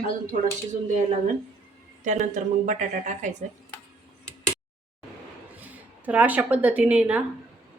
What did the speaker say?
अजून थोडा शिजून द्यायला लागेल, त्यानंतर मग बटाटा टाकायचा आहे. तर अशा पद्धतीने ना.